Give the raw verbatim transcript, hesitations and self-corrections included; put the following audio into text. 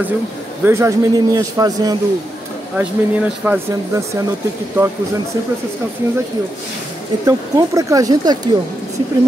Brasil. Vejo as menininhas fazendo, as meninas fazendo, dançando no TikTok, usando sempre essas calcinhas aqui, ó. Então compra com a gente aqui, ó. Simplesmente.